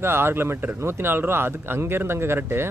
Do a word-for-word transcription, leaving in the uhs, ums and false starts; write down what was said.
ஆறு கிலோமீட்டர், நூற்றி நாலு ரூபா. அதுக்கு அங்கேருந்து அங்கே கரெக்டு.